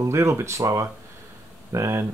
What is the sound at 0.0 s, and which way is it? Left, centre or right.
Speech, right.